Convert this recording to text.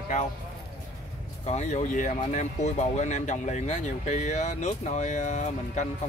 Cao. Còn ví dụ gì mà anh em khui bầu anh em trồng liền á, nhiều khi nước nơi mình canh không.